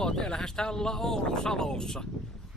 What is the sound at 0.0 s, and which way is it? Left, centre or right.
Speech, centre.